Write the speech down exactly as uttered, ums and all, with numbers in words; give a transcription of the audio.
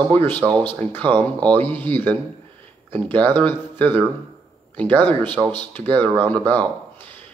Assemble yourselves and come, all ye heathen, and gather thither, and gather yourselves together round about.